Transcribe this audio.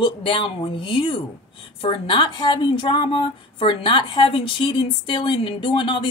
Look down on you for not having drama, for not having cheating, stealing, and doing all these.